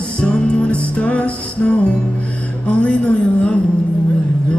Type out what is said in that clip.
Sun when it starts to snow. Only know you love when you let go.